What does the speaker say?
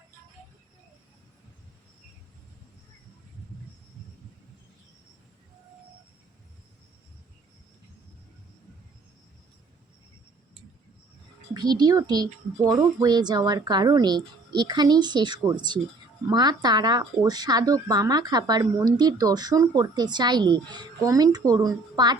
ভিডিওটি বড় হয়ে যাওয়ার কারণে এখানেই শেষ করছি। মা তারা ও সাধক বামাক্ষ্যাপার মন্দির দর্শন করতে চাইলে কমেন্ট করুন পার্ট।